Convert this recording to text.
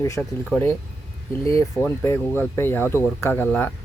ವಿಷಯ ತಿಳ್ಕೊಳ್ಳಿ, ಇಲ್ಲಿ PhonePe, Google pay ಯಾವುದು ವರ್ಕ್ ಆಗಲ್ಲ.